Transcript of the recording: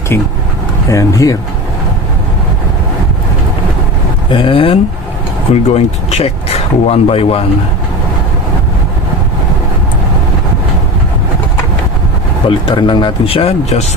And here. And we're going to check one by one. Baliktarin lang natin siya just.